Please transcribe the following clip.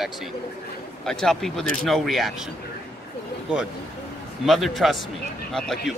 Vaccine. I tell people there's no reaction. Good. Mother trusts me, not like you.